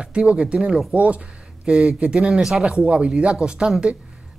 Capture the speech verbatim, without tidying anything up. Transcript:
Atractivo que tienen los juegos que, que tienen esa rejugabilidad constante.